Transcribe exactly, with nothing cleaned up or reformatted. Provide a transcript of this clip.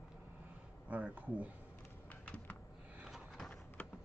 All right, cool.